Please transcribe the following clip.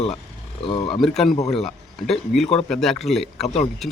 అమెరికాని పొగడలా. అంటే వీళ్ళు కూడా పెద్ద యాక్టర్లే, కాకపోతే వాళ్ళకి ఇచ్చిన.